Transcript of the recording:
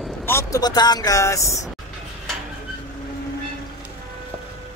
Off to Batangas!